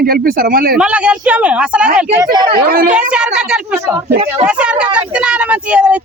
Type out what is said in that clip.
గెలిపిస్తారా మళ్ళీ? మళ్ళా గెలిపాము, అసలే గెలిపాము. కేసీఆర్ గా గెలిపిస్తాం. కేసీఆర్ గా గెలిపితే ఆయన మంచి.